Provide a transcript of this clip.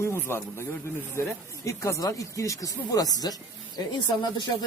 Kuyumuz var burada gördüğünüz üzere. İlk kazılan ilk giriş kısmı burasıdır. İnsanlar dışarıda.